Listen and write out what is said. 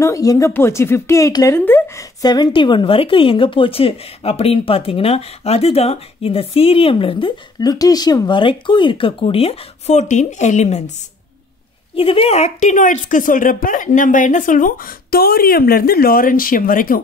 எங்கே போச்சு? 58லேருந்து 71 வரைக்கும் எங்கே போச்சு அப்படின்னு பார்த்தீங்கன்னா அதுதான் இந்த சீரியம்லேருந்து லுட்டீஷியம் வரைக்கும் இருக்கக்கூடிய 14 எலிமெண்ட்ஸ். இதுவே ஆக்டினாய்ட்ஸ்க்கு சொல்கிறப்ப நம்ம என்ன சொல்வோம்? தோரியம்லேருந்து லாரன்ஷியம் வரைக்கும்.